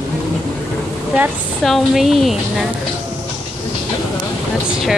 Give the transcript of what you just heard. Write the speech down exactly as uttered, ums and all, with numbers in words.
That's so mean. That's true.